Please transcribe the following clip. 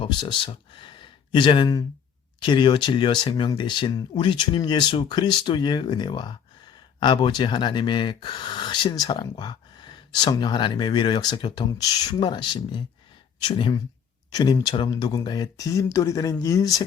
주옵소서. 이제는 길이요 진리요 생명 되신 우리 주님 예수 그리스도의 은혜와 아버지 하나님의 크신 사랑과 성령 하나님의 위로 역사 교통 충만하심이 주님처럼 누군가의 디딤돌이 되는 인생.